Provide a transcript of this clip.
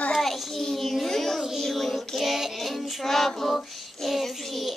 But he knew he would get in trouble if he